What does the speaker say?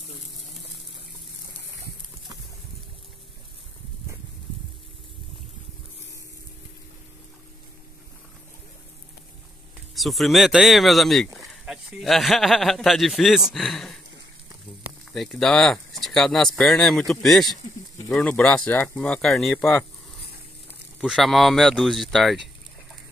Sofrimento aí, meus amigos? Tá difícil. Tá difícil. Tem que dar uma esticada nas pernas, é muito peixe. Dor no braço já, comer uma carninha pra puxar mais uma meia dúzia de tarde.